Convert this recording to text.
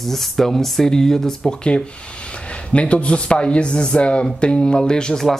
Estão inseridas, porque nem todos os países têm uma legislação.